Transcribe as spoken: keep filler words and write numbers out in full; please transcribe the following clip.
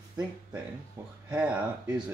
Think then, well, how is it?